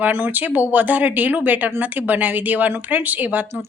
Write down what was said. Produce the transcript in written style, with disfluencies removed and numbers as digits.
છે. બહુ વધારે ઢીલું બેટર નથી બનાવી દેવાનું ફ્રેન્ડ્સ, એ વાતનું.